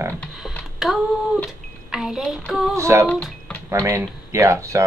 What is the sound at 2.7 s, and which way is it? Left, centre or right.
Speech, right.